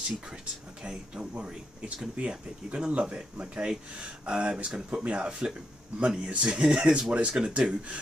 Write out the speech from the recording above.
Secret, okay? Don't worry, it's going to be epic. You're going to love it, okay? It's going to put me out of flipping money is what it's going to do.